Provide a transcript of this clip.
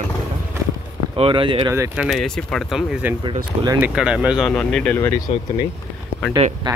ఓ రోజు ఏ రోజు ఎట్లనే చేసి పడతాం. ఇది Saint Peter school. And ఇక్కడ అమెజాన్ అన్ని డెలివరీస్ అవుతున్నాయి, అంటే.